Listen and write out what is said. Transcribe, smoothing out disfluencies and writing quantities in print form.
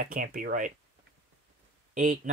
That can't be right. 8,